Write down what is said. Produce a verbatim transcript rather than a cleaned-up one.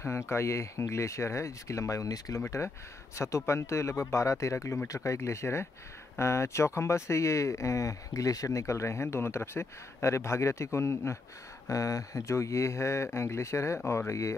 का ये ग्लेशियर है जिसकी लंबाई उन्नीस किलोमीटर है। सतोपंत लगभग बारह तेरह किलोमीटर का एक ग्लेशियर है। चौखम्बा से ये ग्लेशियर निकल रहे हैं दोनों तरफ से। अरे भागीरथी कुंड जो ये है ग्लेशियर है और ये।